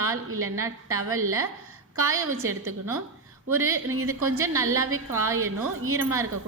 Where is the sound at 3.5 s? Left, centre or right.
Right.